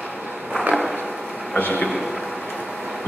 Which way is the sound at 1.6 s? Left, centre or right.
Left.